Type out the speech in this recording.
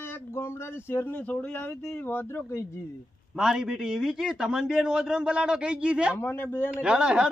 એક ગામડાની શેરની થોડી આવી હતી, વાદરો કઈ ગઈ. મારી બેટી એવી છે, તમને બેન ઓદરો બલાડો કઈ ગઈ છે? અમને બેન. હેડો.